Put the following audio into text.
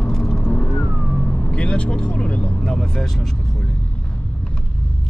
كاين launch control ولا لا؟ لا، ما فيهاش launch control.